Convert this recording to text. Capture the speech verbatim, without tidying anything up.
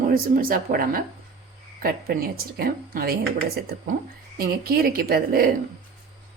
முழுசு முழுசாக போடாமல் கட் பண்ணி வச்சுருக்கேன். அதையும் இது கூட சேர்த்துப்போம். நீங்கள் கீரைக்கு பதில்.